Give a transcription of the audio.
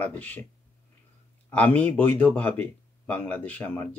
বাংলাদেশে আমি বৈধভাবে বাংলাদেশে আমার যে